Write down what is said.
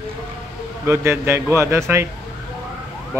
Go that, go other side.